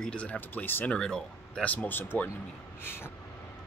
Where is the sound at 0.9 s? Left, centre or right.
Centre; by 3.1 s left.